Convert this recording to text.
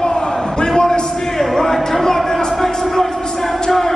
We want to steer, right? Come on now, make some noise for Sam Jones.